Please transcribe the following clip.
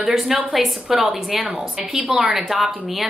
There's no place to put all these animals, and people aren't adopting the